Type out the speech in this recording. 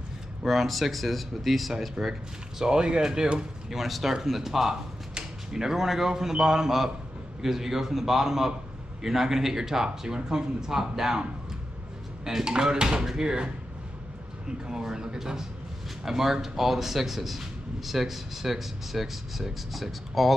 We're on sixes with these size brick. So all you got to do, you want to start from the top. You never want to go from the bottom up, because if you go from the bottom up, you're not going to hit your top. So you want to come from the top down. And if you notice over here, you come over and look at this. I marked all the sixes. 6, 6, 6, 6, 6, all